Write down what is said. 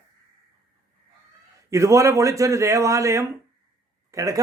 ഇതുപോലെ പൊളിച്ചൊരു ദേവാലയം കിഴക്ക്.